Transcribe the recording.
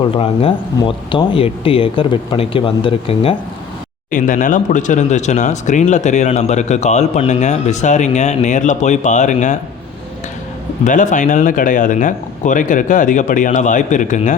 சொல்கிறாங்க. மொத்தம் 8 ஏக்கர் விற்பனைக்கு வந்திருக்குங்க. இந்த நிலம் பிடிச்சிருந்துச்சுன்னா ஸ்க்ரீனில் தெரிகிற நம்பருக்கு கால் பண்ணுங்கள், விசாரிங்க, நேரில் போய் பாருங்கள். விலை ஃபைனல்னு கிடையாதுங்க, குறைக்கிறதுக்கு அதிகப்படியான வாய்ப்பு இருக்குங்க.